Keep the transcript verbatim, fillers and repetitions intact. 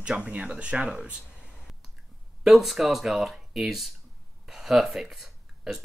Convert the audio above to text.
Jumping out of the shadows. Bill Skarsgård is perfect as